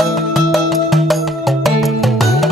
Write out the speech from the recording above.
(no speech)